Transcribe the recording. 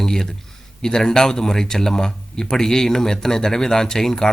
தொடங்கியது. இது ரெண்டாவது முறை செல்லம்மா. இப்படியே இன்னும் எத்தனை தடவை தான் செயின்.